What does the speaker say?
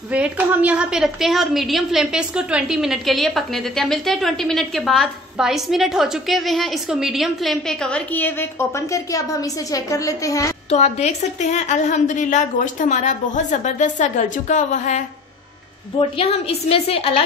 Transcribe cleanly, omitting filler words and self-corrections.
Wait को हम यहाँ पे रखते हैं और मीडियम फ्लेम पे इसको 20 मिनट के लिए पकने देते हैं। मिलते हैं 20 मिनट के बाद। 22 मिनट हो चुके हुए हैं। इसको मीडियम फ्लेम पे कवर किए हुए ओपन करके अब हम इसे चेक कर लेते हैं। तो आप देख सकते हैं अल्हम्दुलिल्लाह गोश्त हमारा बहुत ज़बरदस्त सा गल चुका हुआ है। बोटियां हम इसमें से अलग।